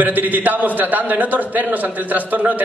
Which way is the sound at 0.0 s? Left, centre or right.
Right.